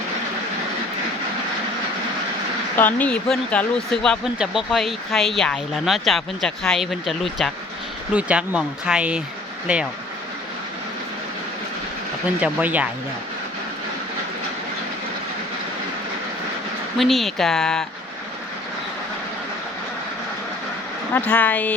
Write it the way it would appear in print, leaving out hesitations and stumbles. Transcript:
ตอนนี้เพิ่นก็รู้สึกว่าเพิ่นจะบ่ค่อยไข่ยายแล้วเนาะจ้ะ เพิ่นจะไข่ เพิ่นจะรู้จักหม่องไข่แล้ว เพิ่นจะบ่ยายแล้ว มื้อนี้ก็มาถ่าย